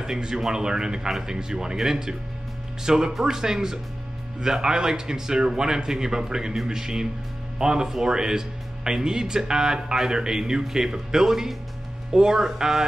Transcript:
Things you want to learn and the kind of things you want to get into. So the first things that I like to consider when I'm thinking about putting a new machine on the floor is I need to add either a new capability or add